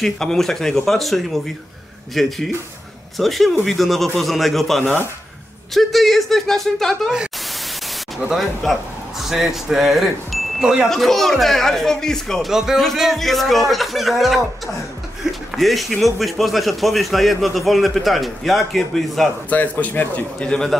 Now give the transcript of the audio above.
A mamusia tak na niego patrzy i mówi: dzieci, co się mówi do nowo poznanego pana? Czy ty jesteś naszym tatą? Gotowy? Tak. 3, 4. No ja No kurde, ale było blisko. No było już było blisko. 3-0. Jeśli mógłbyś poznać odpowiedź na jedno dowolne pytanie, jakie byś zadał? Co jest po śmierci? Jedziemy dalej.